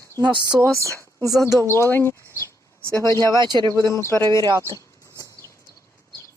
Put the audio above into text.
Насос задоволені. Сьогодні ввечері будемо перевіряти.